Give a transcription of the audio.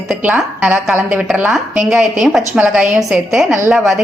சேர்த்துக்கலாம். நல்லா கலந்து விட்டுறலாம். வெங்காயத்தையும் பச்சை மிளகாயையும் சேர்த்து நல்லா வதக்கி.